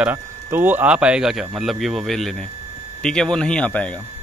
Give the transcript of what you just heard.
तो वो आ पाएगा क्या, मतलब गिव अवे लेने, ठीक है, वो नहीं आ पाएगा।